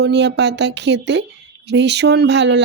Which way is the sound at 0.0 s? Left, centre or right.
Right.